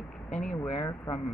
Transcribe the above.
anywhere from